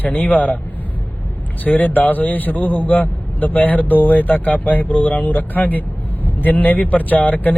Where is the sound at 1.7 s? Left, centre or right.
Left.